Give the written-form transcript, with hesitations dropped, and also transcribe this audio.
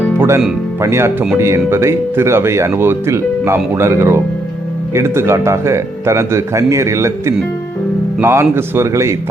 புடன் பணியாற்ற முடியும் என்பதை திரு அவை அனுபவத்தில் நாம் உணர்கிறோம். எடுத்துக்காட்டாக, தனது கன்னியர் இல்லத்தின் 4 சுவர்களை